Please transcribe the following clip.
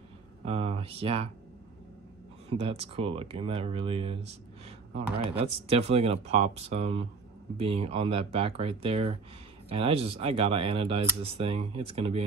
Yeah, that's cool looking. That really is. All right, that's definitely gonna pop some being on that back right there. And I gotta anodize this thing. It's gonna be